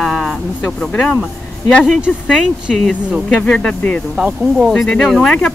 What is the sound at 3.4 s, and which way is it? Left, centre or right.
Speech, centre.